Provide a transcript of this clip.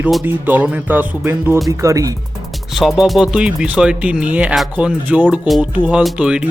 বিরোধী দলনেতা শুভেন্দু অধিকারী। স্বভাবতই বিষয়টি নিয়ে এখন জোর কৌতূহল তৈরি।